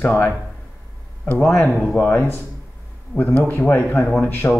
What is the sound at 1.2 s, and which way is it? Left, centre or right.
Speech, left.